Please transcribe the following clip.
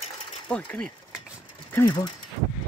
Boy, come here. Come here, boy.